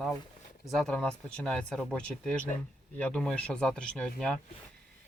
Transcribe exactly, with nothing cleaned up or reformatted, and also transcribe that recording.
Завтра у нас починається робочий тиждень. Я думаю, що з завтрашнього дня.